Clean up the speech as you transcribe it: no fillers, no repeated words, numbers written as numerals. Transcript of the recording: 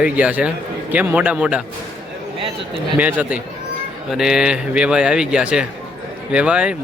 આવી ગયા છે. કેમ મોડા મોડા? મેચ હતી. અને વેવાઈ આવી ગયા છે. વેવાઈ.